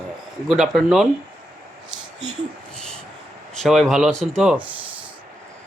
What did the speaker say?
Good afternoon. সবাই ভালো আছেন তো?